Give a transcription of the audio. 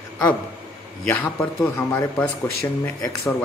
अब यहाँ पर तो हमारे पास क्वेश्चन में x और